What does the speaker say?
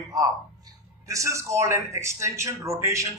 Arm. This is called an extension rotation